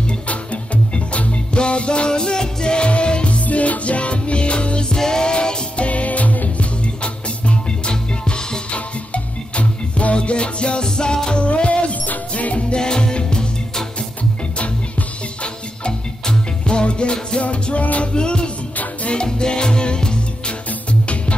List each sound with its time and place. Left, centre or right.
0.9 s music: left
4.9 s music: left
5.8 s music: left
6.6 s music: left
9.1 s music: left
10.1 s music: left
12.1 s music: left
12.5 s music: left
16.3 s music: left
17.4 s music: left
18.0 s music: left